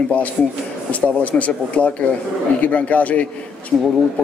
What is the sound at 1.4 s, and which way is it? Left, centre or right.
Speech, left.